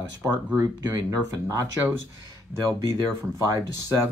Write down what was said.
Spark Group doing Nerf and Nachos. They'll be there from 5 to 7.